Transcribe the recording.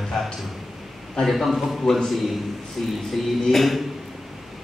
That too. ถ้าจะต้องทบทวน4 4 C นี้